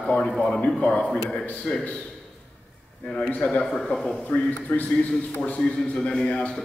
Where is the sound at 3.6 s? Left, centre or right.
Centre.